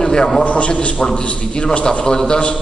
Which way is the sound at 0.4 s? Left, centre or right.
Left.